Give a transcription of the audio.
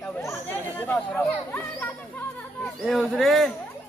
এ হুজুরে।